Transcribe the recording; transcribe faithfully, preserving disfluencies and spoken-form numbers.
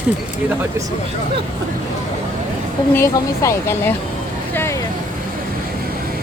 พรุ่งนี้เขาไม่ใส่กันแล้ว ใช่อะ